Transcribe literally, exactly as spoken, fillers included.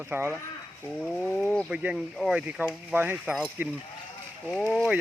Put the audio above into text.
สาวแล้วโอ้ไปแย่งอ้อยที่เขาไว้ให้สาวกิน โอ้ย